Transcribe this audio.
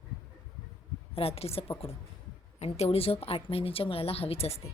रात्रीचं पकडून. आणि तेवढी झोप 8 महिन्यांच्या मुलाला हवीच असते.